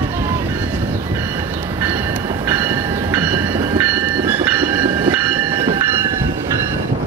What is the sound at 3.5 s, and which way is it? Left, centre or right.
Train, centre.